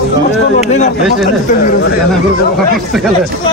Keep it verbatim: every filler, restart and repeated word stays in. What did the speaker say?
Эң.